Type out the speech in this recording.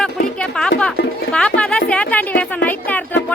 குளிக்க பாப்பா தான் சேத்தாண்டி வேஷம் நைட் நேரத்துல.